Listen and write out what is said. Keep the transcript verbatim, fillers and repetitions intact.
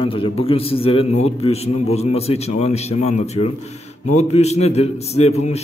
Hoca. Bugün sizlere nohut büyüsünün bozulması için olan işlemi anlatıyorum. Nohut büyüsü nedir? Size yapılmış